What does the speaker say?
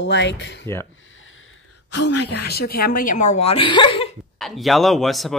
Like, yeah. Oh my gosh, okay, I'm gonna get more water. Yellow was supposed